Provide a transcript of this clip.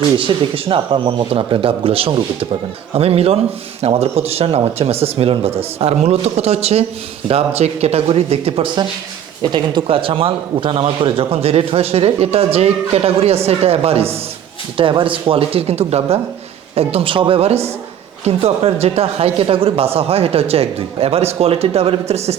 এসে দেখে শুনে আপনার মন মতন আপনার ডাবগুলো সংগ্রহ করতে পারবেন। আমি মিলন, আমাদের প্রতিষ্ঠানের নাম হচ্ছে মেসেস মিলন বাজাজ। আর মূলত কথা হচ্ছে ডাব যে ক্যাটাগরি দেখতে পাচ্ছেন, এটা কিন্তু কাঁচামাল উঠানামা করে যখন যে রেট হয় সে রেট। এটা যে ক্যাটাগরি আছে এটা অ্যাভারেজ, এটা অ্যাভারেজ কোয়ালিটির কিন্তু ডাবটা একদম সব অ্যাভারেজ। কিন্তু আপনার যেটা হাই ক্যাটাগরি বাছা হয় এটা হচ্ছে 1-2। অ্যাভারেজ কোয়ালিটির ডাবের ভিতরে।